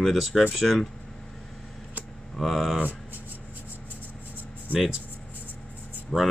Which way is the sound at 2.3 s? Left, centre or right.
Centre.